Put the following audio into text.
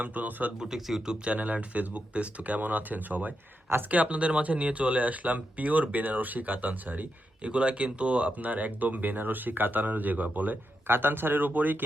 To Nusrat Boutiques YouTube channel and Facebook page. তো কেমন আছেন সবাই? আজকে আপনাদের মাঝে নিয়ে চলে আসলাম পিওর বেনারসি কাতান শাড়ি। এগুলা কিন্তু আপনার একদম বেনারসি কাতানের যেগুলো বলে কাতান শাড়ির উপরেই।